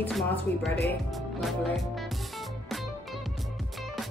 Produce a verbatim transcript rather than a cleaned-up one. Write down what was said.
Tomatoey bready. Lovely.